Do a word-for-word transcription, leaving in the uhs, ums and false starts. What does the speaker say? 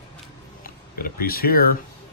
Got a piece here.